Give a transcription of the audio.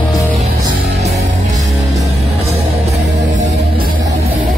(no speech)